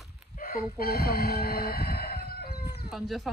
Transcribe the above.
コロコロさんの患者さん。